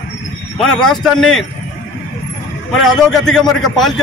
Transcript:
మన రాష్ట్రాన్ని మరి అధోగతిగా మరి పాలు.